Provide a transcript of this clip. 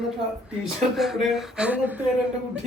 T shirt എവിടെ? അതൊന്നും എടുത്ത് തരാം എന്റെ കുട്ടി.